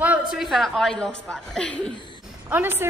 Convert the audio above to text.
Well, to be fair, I lost badly. On a